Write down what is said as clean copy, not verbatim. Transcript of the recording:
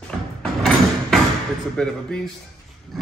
It's a bit of a beast.